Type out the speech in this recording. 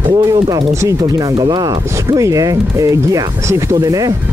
高揚感欲しい時なんかは低いね、ギアシフトでね。